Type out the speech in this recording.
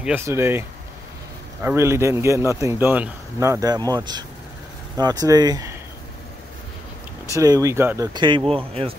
Yesterday, I really didn't get nothing done, not that much. Now today we got the cable